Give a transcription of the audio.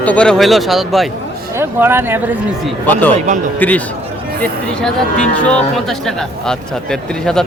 কত করে হইলো সাদত ভাই? গড়ান এভারেজ নিছি। কত? 30। 33,350 টাকা। আচ্ছা, 33,000।